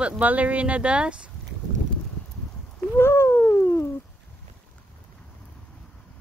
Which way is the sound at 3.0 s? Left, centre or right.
Left.